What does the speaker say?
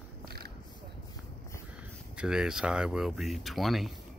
Today's high will be 20.